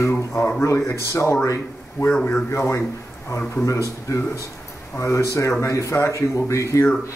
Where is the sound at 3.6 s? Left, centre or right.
Left.